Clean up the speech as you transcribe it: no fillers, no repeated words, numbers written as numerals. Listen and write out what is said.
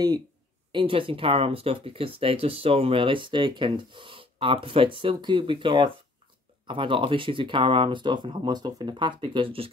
Interesting car armor stuff because they're just so unrealistic, and I prefer Silqu because I've had a lot of issues with car armor stuff and Honma stuff in the past because I just